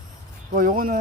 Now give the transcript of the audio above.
요거는.